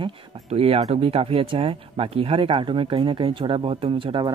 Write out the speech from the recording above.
तो ये आर्टवर्क भी काफ़ी अच्छा है। बाकी हर एक आर्टवर्क में कहीं ना कहीं छोटा बहुत तो छोटा बड़ा।